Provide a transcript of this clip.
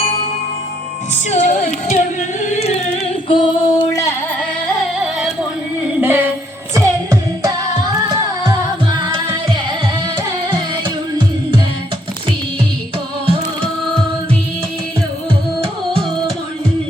ചുറ്റും കുളമുണ്ട്, ചെന്താമരയുണ്ട്, ശ്രീകോവിലുമുണ്ട്.